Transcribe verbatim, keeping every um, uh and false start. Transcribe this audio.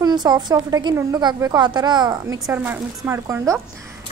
Full soft ಸಾಫ್ಟಾಗಿ ನುಣ್ಣಗಾಗಬೇಕು, ಆ ಥರ ಮಿಕ್ಸರ್ ಮಾ ಮಿಕ್ಸ್ ಮಾಡಿಕೊಂಡು.